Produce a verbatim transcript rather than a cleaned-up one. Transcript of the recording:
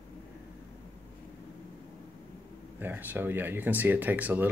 There, so yeah, you can see it takes a little.